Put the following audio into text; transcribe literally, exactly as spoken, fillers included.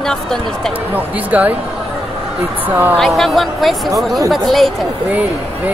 Enough to understand. No, this guy, it's uh, I have one question for you, but later. Very, very.